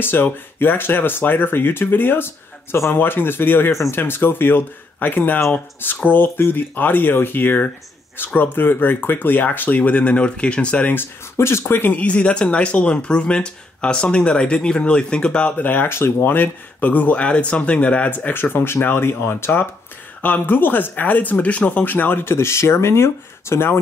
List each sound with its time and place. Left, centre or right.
0.0 s speech: left
9.8 s speech: left
11.3 s speech: left
11.6 s speech: left
12.0 s speech: left
15.5 s speech: left
18.1 s speech: left
20.2 s speech: left